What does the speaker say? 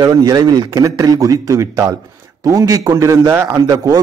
இரவில் கிணற்றில் குதித்து விட்டாள். தூங்கிக் கொண்டிருந்த அந்த.